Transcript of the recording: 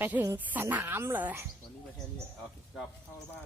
ไปถึงสนามเลย วันนี้ไปแค่นี้เอากลับเข้าบ้าน